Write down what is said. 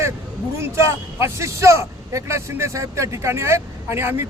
गुरूंचा हा शिष्य एकनाथ शिंदे साहेब त्या ठिकाणी आहेत आणि आम्ही.